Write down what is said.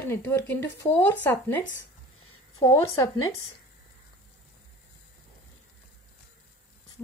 Network into four subnets. Four subnets.